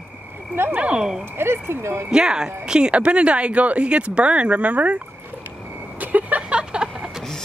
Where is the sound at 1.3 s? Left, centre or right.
Right.